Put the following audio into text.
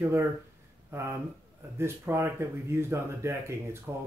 This product that we've used on the decking, it's called